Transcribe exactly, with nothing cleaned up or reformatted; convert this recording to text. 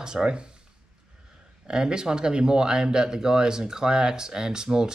Sorry. And this one's gonna be more aimed at the guys in kayaks and small